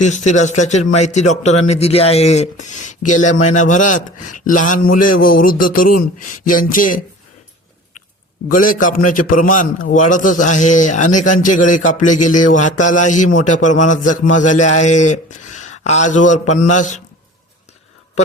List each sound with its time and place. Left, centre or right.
0.0 s a man's voice: left
4.9 s a sound: left
5.2 s speech: left
8.4 s a man's voice: left